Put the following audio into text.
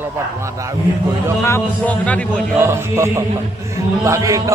পৰা ধোঁৱা ধাৰ কৰি দিয়ক। বাকী একদম।